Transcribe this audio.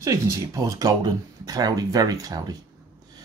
So you can see it pours golden, cloudy, very cloudy.